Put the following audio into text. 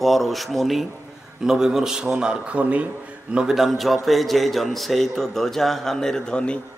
পরশমণি, নবী মোর সোনার খনি, নবী নাম জপে যে জন সেই তো দোজাহানের ধনী।